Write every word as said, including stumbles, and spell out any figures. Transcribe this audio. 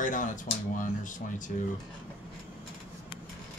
Right on at twenty-one. Here's twenty-two.